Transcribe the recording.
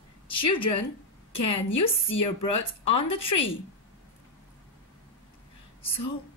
Children, can you see a bird on the tree? So,